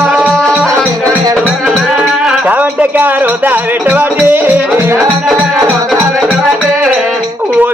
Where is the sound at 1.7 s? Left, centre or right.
Centre.